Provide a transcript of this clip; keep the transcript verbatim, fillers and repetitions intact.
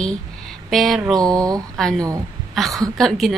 Pero, ano, ako,